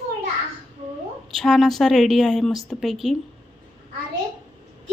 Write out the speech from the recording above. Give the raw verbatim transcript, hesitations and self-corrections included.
छान असा रेडी आहे मस्तपैकी. अरे.